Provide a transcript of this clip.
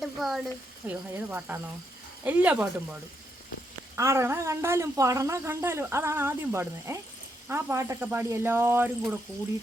പാട്. അയ്യോ, ഏത് പാട്ടാണോ? എല്ലാ പാട്ടും പാടും. ആടണ കണ്ടാലും പാടണ കണ്ടാലും അതാണ് ആദ്യം പാടുന്നത്. ആ പാട്ടൊക്കെ പാടി എല്ലാവരും കൂടെ കൂടി.